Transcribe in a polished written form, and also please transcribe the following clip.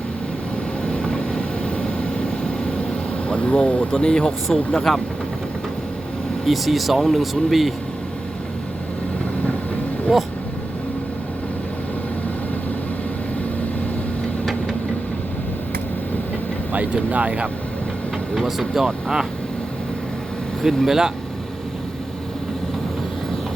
วอลโวตัวนี้ 6 สูบนะครับ EC 210B โอ้ ไปจนได้ครับ ถือว่าสุดยอด อ่ะ ขึ้นไปละ